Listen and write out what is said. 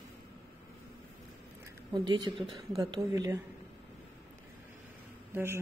Вот дети тут готовили даже.